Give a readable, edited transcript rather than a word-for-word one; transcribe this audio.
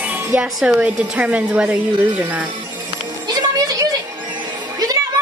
Yeah, so it determines whether you lose or not. Use it, Mom, use it, use it! Use it now, Mom!